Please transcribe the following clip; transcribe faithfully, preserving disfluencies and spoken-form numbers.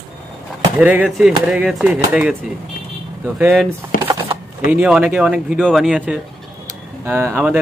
হেরে গেছি, হেরে গেছি, হেরে গেছি। তো ফ্রেন্ডস, এই নিয়ে অনেকে অনেক ভিডিও বানিয়েছে। আমাদের।